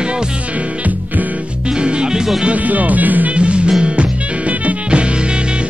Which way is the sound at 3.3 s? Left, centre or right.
Right.